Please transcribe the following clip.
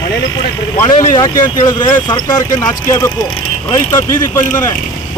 ಮಳೆಯಲ್ಲಿ ಯಾಕೆ ಅಂತ ಹೇಳಿದ್ರೆ ಸರ್ಕಾರಕ್ಕೆ ನಾಚಿಕೆ ಆಗಬೇಕು. ರೈತ ಬೀದಿಗೆ ಬಂದಿದ್ದಾನೆ.